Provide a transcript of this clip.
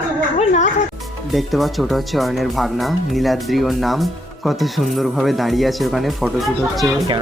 দেখতে পাচ্ছ ওটা হচ্ছে অয়নের ভাগনা, নীলাদ্রি ওর নাম। কত সুন্দরভাবে দাঁড়িয়ে আছে ওখানে, ফটোশ্যুট হচ্ছে।